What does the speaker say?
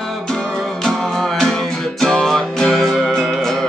Never mind the darkness.